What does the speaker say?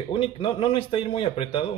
No necesita ir muy apretado.